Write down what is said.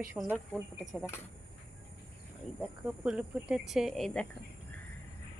সুন্দর ফুল ফুটেছে দেখো, এই দেখো ফুল ফুটেছে, এই দেখো।